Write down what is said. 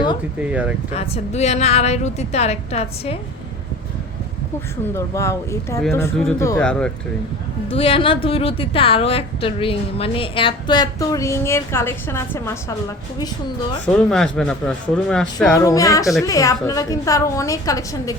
রতিতেই আরেকটা। আচ্ছা, 2 আনা 2.5 রতিতে আরেকটা আছে, খুব সুন্দর। ওয়াও, এটা এত 2 আনা 2 রতিতে সুন্দর। আরো একটা রিং। 2 আনা 2 রতিতে আরো একটা রিং, মানে এত এত রিং এর কালেকশন আছে মাশাআল্লাহ, খুবই সুন্দর। শোরুমে আসবেন আপনারা, শোরুমে আসলে আরো শোরুমে অনেক কালেকশন আসলে আপনারা কিন্তু আরো অনেক কালেকশন দেখতে।